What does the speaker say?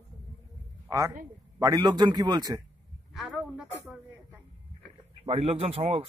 আর বাড়ির লোকজন কি বলছে? আরো উন্নতি করবে তাই। বাড়ির লোকজন।